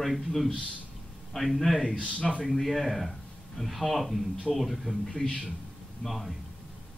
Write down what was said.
Break loose. I neigh, snuffing the air, and harden toward a completion, mine.